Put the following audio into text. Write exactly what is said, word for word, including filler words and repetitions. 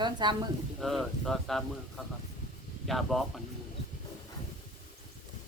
สองสามมื้อ เออซอสามมือเขาก็ ยาบอกมัน